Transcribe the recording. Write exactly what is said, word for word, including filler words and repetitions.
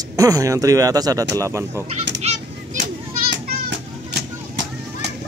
Yang triway atas ada delapan box.